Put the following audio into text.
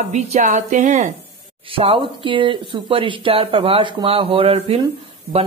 आप भी चाहते हैं साउथ के superstar Prabhas Kumar horror film.